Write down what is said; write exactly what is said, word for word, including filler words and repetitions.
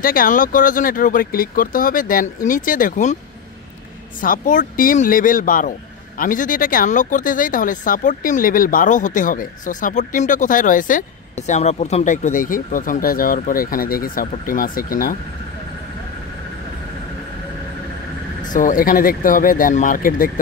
এটাকে আনলক করার জন্য এটার উপরে ক্লিক করতে হবে। দেন নিচে দেখুন support team level বারো। আমি যদি এটাকে আনলক করতে যাই তাহলে support team level বারো হতে হবে। সো সাপোর্ট টিমটা কোথায় রয়েছে আমরা প্রথমটা একটু দেখি। প্রথমটায় যাওয়ার পরে এখানে দেখি সাপোর্ট টিম আছে কিনা। সো এখানে দেখতে হবে, দেন মার্কেট দেখতে।